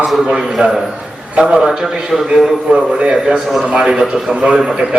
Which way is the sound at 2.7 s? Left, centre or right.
Right.